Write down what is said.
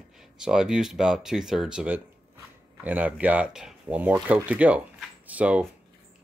So I've used about 2/3 of it, and I've got one more coat to go. So.